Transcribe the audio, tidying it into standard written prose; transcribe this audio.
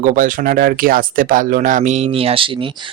গোপাল সোনারা আর কি আসতে পারলো না, আমি নিয়ে আসিনি।